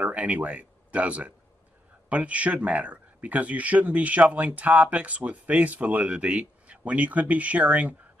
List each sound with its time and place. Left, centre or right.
0.0 s speech: right